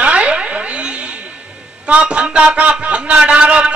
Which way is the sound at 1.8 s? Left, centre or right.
Right.